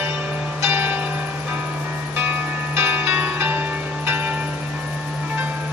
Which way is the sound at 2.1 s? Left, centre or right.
Right.